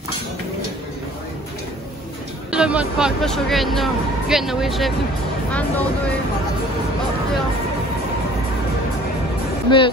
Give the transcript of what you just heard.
How much practice we're getting the away section and all the way up there. Mate.